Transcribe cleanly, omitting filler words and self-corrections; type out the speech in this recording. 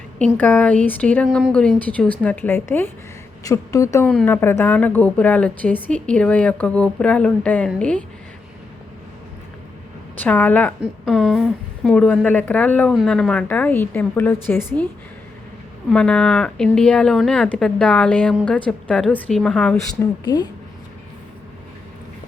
ఇంకా ఈ శ్రీరంగం గురించి చూసినట్లయితే చుట్టూతో ఉన్న ప్రధాన గోపురాలు వచ్చేసి 21 గోపురాలు ఉంటాయండి. చాలా 300 ఎకరాల్లో ఉందన్నమాట ఈ టెంపుల్ వచ్చేసి. మన ఇండియాలోనే అతిపెద్ద ఆలయంగా చెప్తారు శ్రీ మహావిష్ణువుకి.